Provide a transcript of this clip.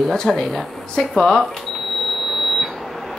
咗出嚟嘅。熄火。